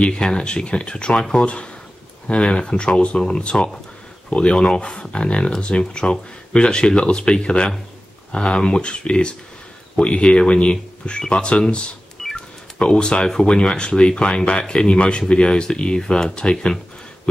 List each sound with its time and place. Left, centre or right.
0.0 s speech: centre